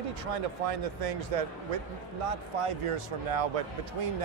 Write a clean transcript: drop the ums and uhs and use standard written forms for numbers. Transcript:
Trying to find the things that, with not 5 years from now, but between